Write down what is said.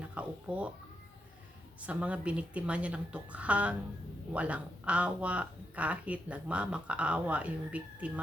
Nakaupo sa mga biniktima niya ng tokhang, walang awa, kahit nagmamakaawa yung biktima.